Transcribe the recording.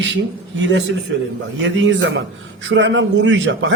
İşin hilesini söyleyeyim bak. Yediğiniz zaman şura hemen kuruyacak. Bak.